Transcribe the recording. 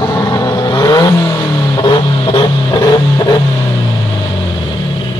(no speech)